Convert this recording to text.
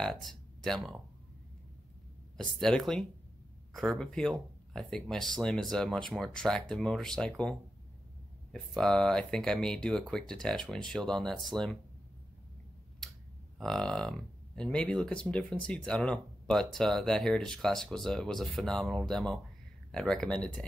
That demo. Aesthetically, curb appeal, I think my Slim is a much more attractive motorcycle. If I think I may do a quick detach windshield on that Slim. And maybe look at some different seats. I don't know. But that Heritage Classic was a phenomenal demo. I'd recommend it to